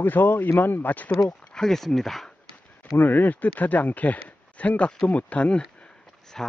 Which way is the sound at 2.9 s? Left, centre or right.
Left.